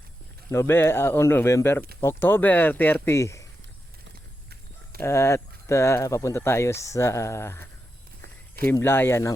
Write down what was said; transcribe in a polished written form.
November, October 30. At papunta tayo sa himlayan ng